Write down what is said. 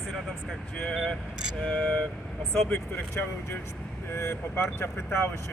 Radomska, gdzie osoby, które chciały udzielić poparcia, pytały się,